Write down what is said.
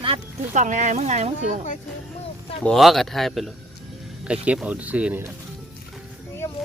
นัดถือกล่องไงมึงไงมึงสิ บ่กะทายไปเลย ก็เก็บเอาซื่อนี่แหละ นี่หมู